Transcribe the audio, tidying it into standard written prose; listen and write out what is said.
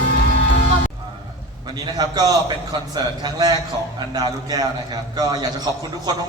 วันนี้นะครับก็เป็นคอนเสิร์ตครั้งแรกของอันดาลูกแก้วนะครับ ก็อยากจะขอบคุณทุกคน.